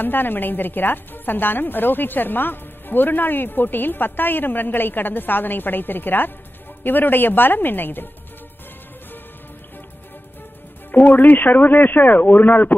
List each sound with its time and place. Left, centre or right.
0.0 s a woman's voice: left
10.9 s speech: left